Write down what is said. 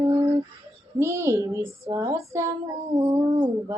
నీ విశ్వాసము.